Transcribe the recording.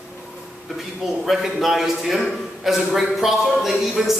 The people recognized him as a great prophet. They even